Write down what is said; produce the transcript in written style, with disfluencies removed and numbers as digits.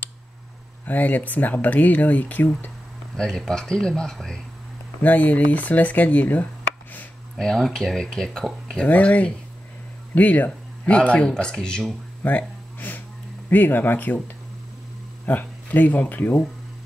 Ouais, le petit marbré, là, il est cute. Là, il est parti, le marbré. Non, il est sur l'escalier, là. Il y a un qui est parti. Oui. Lui, là. Lui, il est cute. ah, là, Parce qu'il joue. Ouais. Lui, il est vraiment cute. Ah, là, ils vont plus haut.